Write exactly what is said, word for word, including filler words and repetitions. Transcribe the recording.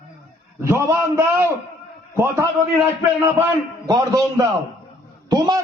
জবান দাও, কথা যদি রাখবে না পান গর্দন দাও। তোমার।